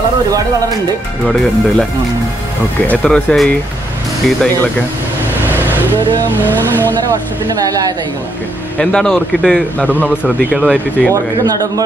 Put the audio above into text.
ഒരുപാട് കളറുണ്ട്. ഒരുപാട് ഉണ്ട് അല്ലേ? ഓക്കെ. എത്ര വർഷമായി ഈ തൈകളൊക്കെ? ഇതൊരു 3-3.5 വർഷത്തിന്റെ മേലായ തൈകളാണ്. എന്താണ് ഓർക്കിഡ് നടുമ്പോൾ നമ്മൾ ശ്രദ്ധിക്കേണ്ടതായിട്ട് ചെയ്യുന്ന? ഓർക്കിഡ് നടുമ്പോൾ